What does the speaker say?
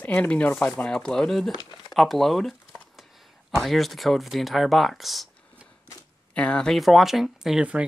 And to be notified when I upload. Here's the code for the entire box. And thank you for watching. Thank you for making.